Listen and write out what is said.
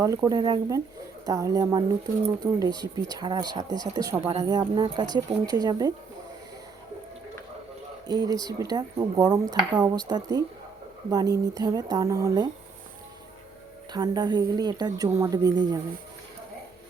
All করে রাখবেন, তাহলে আমার নতুন নতুন রেসিপি ছাড়ার সাথে সাথে সবার আগে আপনার কাছে পৌঁছে যাবে। এই রেসিপিটা খুব গরম থাকা অবস্থাতেই বানিয়ে নিতে হবে, তা না হলে ঠান্ডা হয়ে গেলে এটা জমাট বেঁধে যাবে।